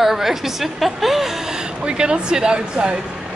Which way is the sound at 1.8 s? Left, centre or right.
Right.